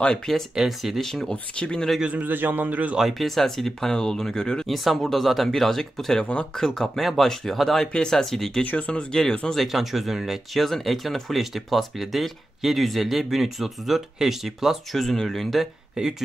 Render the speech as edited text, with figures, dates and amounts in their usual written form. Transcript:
IPS LCD. Şimdi 32 bin lira gözümüzde canlandırıyoruz. IPS LCD panel olduğunu görüyoruz. İnsan burada zaten birazcık bu telefona kıl kapmaya başlıyor. Hadi IPS LCD geçiyorsunuz, geliyorsunuz ekran çözünürlüğüne. Cihazın ekranı Full HD Plus bile değil, 750 1334 HD Plus çözünürlüğünde ve 300